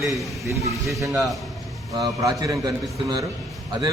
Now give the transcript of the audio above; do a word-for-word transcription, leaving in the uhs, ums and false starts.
దీనికి విశేషంగా ఆ, ప్రాచుర్యం కనిపిస్తున్నారు. అదే.